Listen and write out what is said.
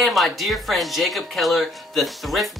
And my dear friend Jacob Keller, the thrift